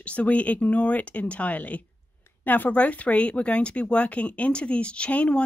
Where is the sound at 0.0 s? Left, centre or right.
Left.